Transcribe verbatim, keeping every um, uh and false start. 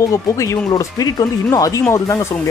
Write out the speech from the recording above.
போக போக இவங்களோட ஸ்பிரிட் வந்து இன்னும் அதிகமாகுது தாங்க சொல்ல முடியும்.